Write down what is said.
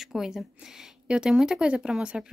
Coisa. Eu tenho muita coisa pra mostrar pra